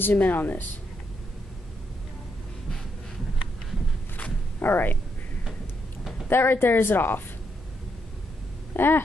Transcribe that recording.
Zoom in on this. Alright. That right there is it off.